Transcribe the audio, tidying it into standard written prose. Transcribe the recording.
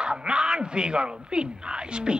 Come on, Figaro. Be nice, be